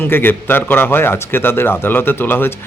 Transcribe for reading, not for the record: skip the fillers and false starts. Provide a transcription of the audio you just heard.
গ্রেপ্তার করা হয়, আজকে তাদের আদালতে তোলা হয়েছে।